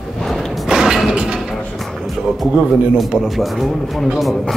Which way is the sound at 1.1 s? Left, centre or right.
Right.